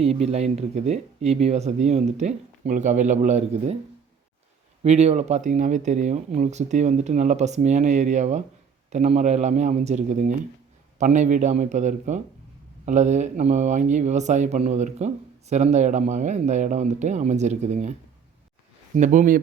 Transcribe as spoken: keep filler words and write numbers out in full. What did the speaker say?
EB line இருக்குது. EB வசதியும் வந்துட்டு உங்களுக்கு அவைலபிளாக இருக்குது. வீடியோவில் பார்த்தீங்கன்னாவே தெரியும் உங்களுக்கு, சுற்றி வந்துட்டு நல்ல பசுமையான ஏரியாவாக தென்னை மரம் எல்லாமே அமைஞ்சிருக்குதுங்க. பண்ணை வீடு அமைப்பதற்கும் அல்லது நம்ம வாங்கி விவசாயம் பண்ணுவதற்கும் சிறந்த இடமாக இந்த இடம் வந்துட்டு அமைஞ்சிருக்குதுங்க. இந்த பூமியை.